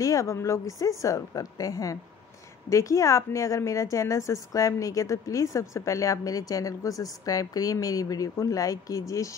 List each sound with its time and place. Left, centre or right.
0.0 s a woman's voice: left